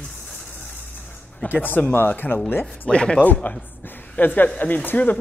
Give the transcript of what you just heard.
It gets some kind of lift, like a boat. It's got, I mean, two of the